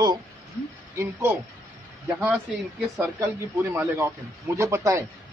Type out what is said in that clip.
तो इनको यहाँ से इनके सर्कल की पूरे मालेगांव के मुझे पता है।